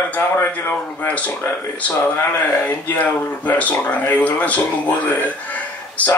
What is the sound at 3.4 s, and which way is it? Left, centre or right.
Speech, left.